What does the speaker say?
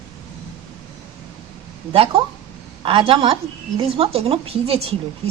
দেখো আজ আমার ইলিশ মাছ এগুলো ফ্রিজে ছিল, ফ্রিজ।